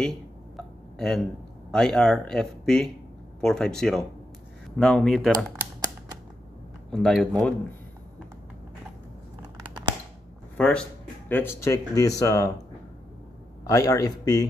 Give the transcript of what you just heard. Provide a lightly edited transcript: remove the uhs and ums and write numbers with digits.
and IRFP 450. Now meter on diode mode. First, let's check this IRFP